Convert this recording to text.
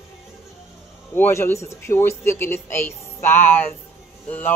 wardrobe. This is pure silk and it's a size large.